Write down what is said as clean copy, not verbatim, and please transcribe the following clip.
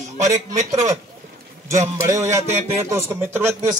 और एक मित्रवत, जो हम बड़े हो जाते हैं पेड़ तो उसको मित्रवत भी।